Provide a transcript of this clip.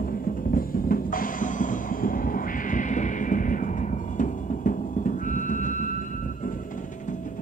(no speech)